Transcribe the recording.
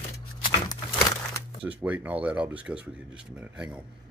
Just wait and all that I'll discuss with you in just a minute. Hang on.